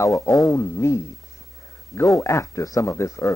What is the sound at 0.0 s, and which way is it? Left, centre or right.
Speech, left.